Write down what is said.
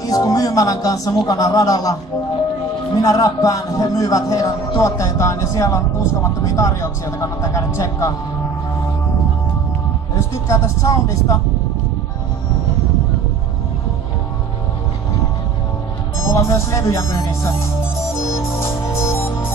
Isku Myymälän kanssa mukana radalla. Minä räppään, he myyvät heidän tuotteitaan ja siellä on uskomattomia tarjouksia, joita kannattaa käydä tsekkaa. Ja jos tykkää tästä soundista, niin mulla on myös levyjä myynnissä.